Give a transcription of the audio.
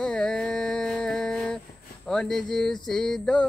O nijir sido.